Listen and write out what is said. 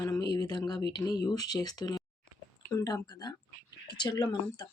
మనం ఈ విధంగా వీటిని యూజ్ చేస్తూనే ఉంటాం కదా. కిచెన్లో మనం.